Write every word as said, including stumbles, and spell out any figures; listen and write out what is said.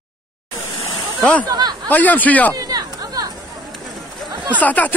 ها هيا امشي يا بصح تحت.